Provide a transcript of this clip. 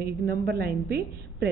एक number line पे।